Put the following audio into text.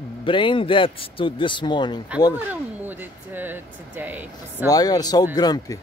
Brain dead to this morning. I'm a little moody today. For some Why you are so grumpy?